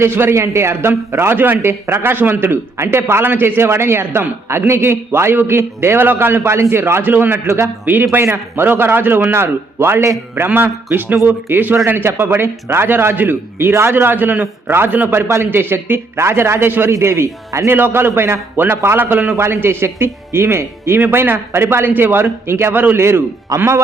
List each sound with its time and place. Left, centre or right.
0.0 s a man's voice: right
17.7 s a man's voice: right